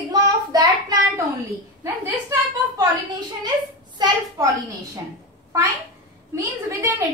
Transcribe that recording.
Of that plant only. Then this type of pollination is self-pollination. Fine? Means within.